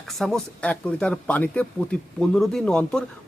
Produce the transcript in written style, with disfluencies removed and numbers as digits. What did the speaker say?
চামচ 1 লিটার পানিতে প্রতি 15 দিন অন্তর।